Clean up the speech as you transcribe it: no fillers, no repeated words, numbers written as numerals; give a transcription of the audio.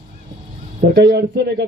तर काही अडचण आहे का?